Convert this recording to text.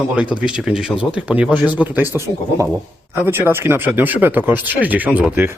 Olej to 250 zł, ponieważ jest go tutaj stosunkowo mało. A wycieraczki na przednią szybę to koszt 60 zł.